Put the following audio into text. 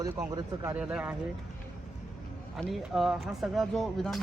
काँग्रेसचं कार्यालय आहे आणि हा सगळा जो विधान.